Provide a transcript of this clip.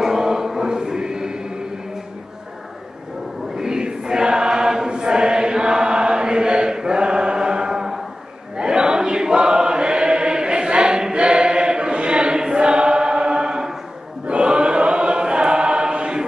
Così. Letizia, tu sei maledetta, per ogni cuore che sente coscienza dolorosa.